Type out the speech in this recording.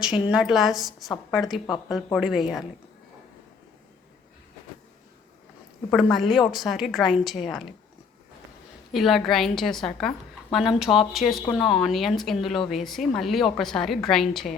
చిన్న గ్లాస్ సప్పడిది పప్పుల పొడి వేయాలి. ఇప్పుడు మళ్ళీ ఒకసారి గ్రైండ్ చేయాలి. ఇలా గ్రైండ్ చేశాక మనం చాప్ చేసుకున్న ఆనియన్స్ ఇందులో వేసి మళ్ళీ ఒకసారి గ్రైండ్ చేయాలి.